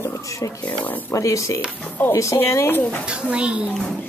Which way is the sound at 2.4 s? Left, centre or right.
Left.